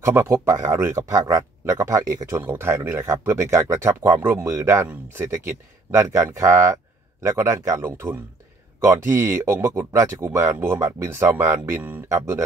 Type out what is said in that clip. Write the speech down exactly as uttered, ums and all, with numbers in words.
เข้ามาพบปะหารือกับภาครัฐ และก็ภาคเอกชนของไทยเรานี่แหละครับ เพื่อเป็นการกระชับความร่วมมือด้านเศรษฐกิจ ด้านการค้า และก็ด้านการลงทุน ก่อนที่องค์มกุฎราชกุมารมูฮัมหมัดบินซาลมานบินอับดุล